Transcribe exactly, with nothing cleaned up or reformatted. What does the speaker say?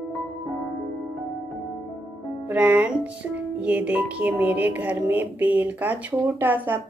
Friends, ये देखिए मेरे घर में बेल का छोटा सा।